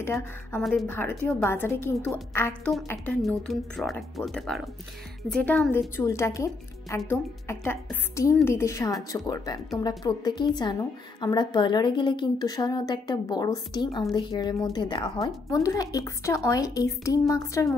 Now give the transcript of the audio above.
এটা আমাদের ভারতীয় বাজারে কিন্তু একদম একটা নতুন প্রোডাক্ট বলতে পারো, যেটা আমাদের চুলটাকে একদম একটা স্টিম দিতে সাহায্য করবে। তোমরা প্রত্যেকেই জানো আমরা পার্লারে গেলে কিন্তু সাধারণত একটা বড় স্টিম আমাদের হেয়ারের মধ্যে দেওয়া হয়। বন্ধুরা, এক্সট্রা অয়েল এই স্টিম মাস্কটার